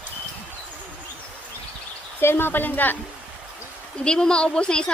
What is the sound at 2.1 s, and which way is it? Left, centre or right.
Speech, left.